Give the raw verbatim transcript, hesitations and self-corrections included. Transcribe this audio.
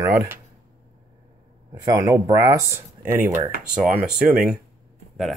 Rod. I found no brass anywhere, so I'm assuming that it